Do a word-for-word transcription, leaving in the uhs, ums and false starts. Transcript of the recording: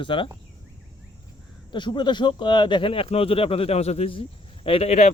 চারা। তো সুপ্রিয় দর্শক, দেখেন এক নজরে আপনাদের দেখানো চাইতেছি, এটা এটা।